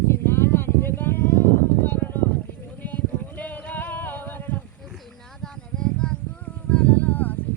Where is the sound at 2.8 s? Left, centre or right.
Left.